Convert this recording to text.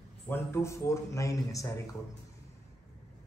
1249ங்க saree code.